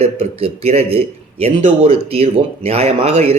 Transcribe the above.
பிறகு எந்த ஒரு தீர்வும் நியாயமாக.